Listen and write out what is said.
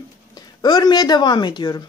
Örmeye devam ediyorum.